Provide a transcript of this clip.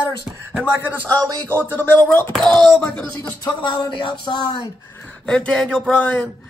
And my goodness, Ali going to the middle rope. Oh my goodness, he just took him out on the outside. And Daniel Bryan.